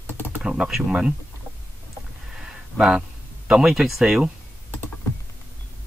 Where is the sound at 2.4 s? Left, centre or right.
Centre.